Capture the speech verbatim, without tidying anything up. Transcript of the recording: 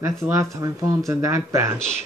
That's the last time I fall into that batch.